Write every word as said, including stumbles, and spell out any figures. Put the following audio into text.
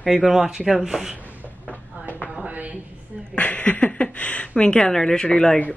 Are you gonna watch it, Kellen? I don't have any interest in it. Me and Kellen are literally like,